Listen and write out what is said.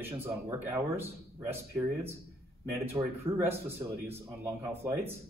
On work hours, rest periods, mandatory crew rest facilities on long-haul flights,